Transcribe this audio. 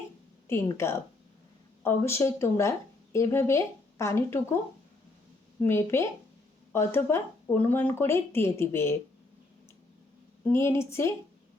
3 cup. অবশ্যই তোমরা এভাবে পানিটুকু মেপে অথবা অনুমান করে দিয়ে দিবে। নিয়ে নিচ্ছি।